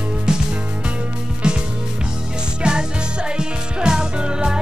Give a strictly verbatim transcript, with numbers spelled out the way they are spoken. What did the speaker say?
Your skies are sage, clouds are light.